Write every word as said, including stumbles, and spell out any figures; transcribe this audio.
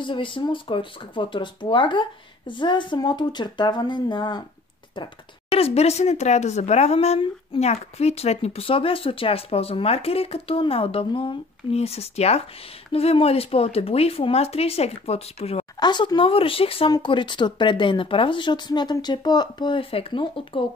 В зависимост който с каквото разполага за самото очертаване на тетрадката. Разбира се, не трябва да забравяме някакви цветни пособия. В случая аз използвам маркери, като най-удобно ми е с тях, но вие може да използвате бои, фломастери и всеки каквото си пожелаете. Аз отново реших само корицата отпред да я направя, защото смятам, че е по- по-ефектно, отколкото